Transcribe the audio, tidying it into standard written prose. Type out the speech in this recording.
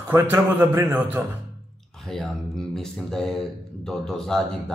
Ko je trebao da brine o tome? Pa ja mislim da je do zadnjeg